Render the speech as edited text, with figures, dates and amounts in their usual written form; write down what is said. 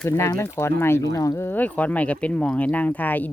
ขึ้นนั่งเทิงขอนไม้พี่น้องเอ้ย ขอนไม้ก็เป็นหม่องให้นั่งถ่ายอี